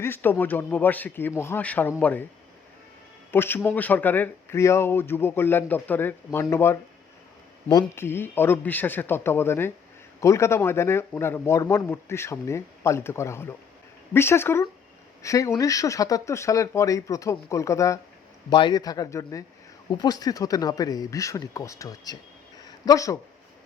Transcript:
30তম জন্মবার্ষিকী মহাসাড়ম্বরে পশ্চিমবঙ্গ সরকারের ক্রীড়া ও যুব কল্যাণ দপ্তরের মান্যবর মন্ত্রী অরূপ বিশ্বাসের তত্ত্বাবধানে কলকাতা ময়দানে ওনার মর্মর মূর্তির সামনে পালিত করা হলো। বিশ্বাস করুন, সেই 1977 সালের পর এই প্রথম কলকাতা বাইরে থাকার জন্যে উপস্থিত হতে না পেরে ভীষণই কষ্ট হচ্ছে। দর্শক।